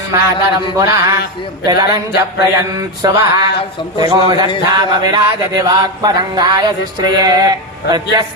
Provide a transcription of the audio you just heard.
मातरम् पुनः पितरम् च प्रयन् सुवः त्रिगोषद्धाम विराजति वाक्पतङ्गाय शिश्रिये।